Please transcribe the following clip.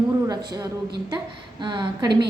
3 ಲಕ್ಷ ರುಗಿಂತ ಕಡಿಮೆ.